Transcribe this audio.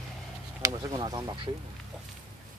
Ah, c'est ça qu'on entend marcher.